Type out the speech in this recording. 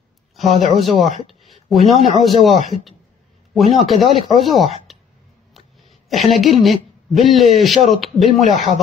هذا عوزة واحد، وهنا عوزة واحد، وهنا كذلك عوزة واحد. إحنا قلنا بالشرط بالملاحظة.